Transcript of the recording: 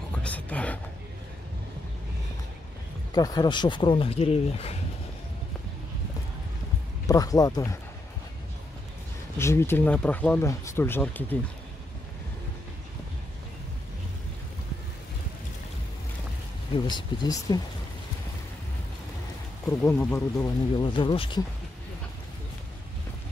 Красота. Как хорошо в кронах деревьев. Прохлада. Живительная прохлада в столь жаркий день. Велосипедисты. Кругом оборудованы велодорожки.